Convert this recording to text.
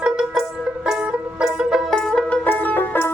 (no speech)